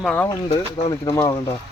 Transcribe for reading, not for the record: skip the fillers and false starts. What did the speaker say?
മാവുണ്ട്, ഇതാ നിൽക്കുന്ന മാവുണ്ടോ.